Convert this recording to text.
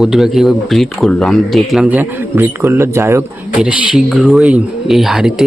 বদ্রি পাখি ব্রিড করলো, আমি দেখলাম যে ব্রিড করলো। যাই হোক, এটা শীঘ্রই এই হাঁড়িতে।